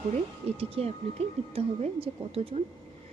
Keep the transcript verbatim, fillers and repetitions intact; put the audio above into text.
করে এটিকে আপনাকে লিখতে হবে যে কতজন।